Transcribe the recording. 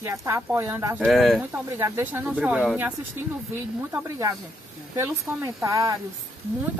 Que tá apoiando a gente. Muito obrigado. Deixando um joinha, assistindo o vídeo. Muito obrigado, gente. Pelos comentários. Muito